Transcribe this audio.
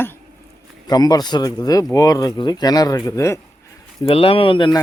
Compressor இருக்குது, போர் இருக்குது, கிணறு இருக்குது. இதெல்லாமே வந்து என்ன?